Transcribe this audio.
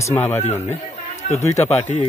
माओवादी भन्ने त्यो दुईटा पार्टी।